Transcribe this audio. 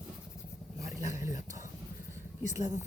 মাটি লাগাইলো এত পিছলা।